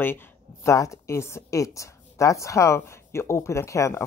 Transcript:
That is it. That's how you open a can of